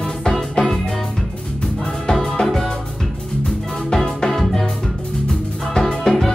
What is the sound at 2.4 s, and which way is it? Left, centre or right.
Music, centre.